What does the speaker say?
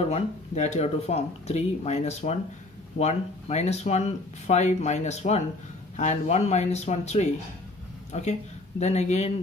One that you have to form 3 minus 1 1 minus 1 5 minus 1 and 1 minus 1 3. Okay, then again.